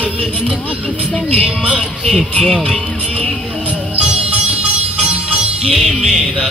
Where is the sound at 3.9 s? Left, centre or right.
Right.